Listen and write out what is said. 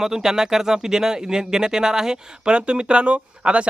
त्यांना कर्जमाफी देण्यात येणार आहे. परंतु मित्रांनो, आता